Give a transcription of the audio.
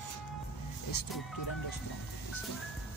Estructura en los troncos.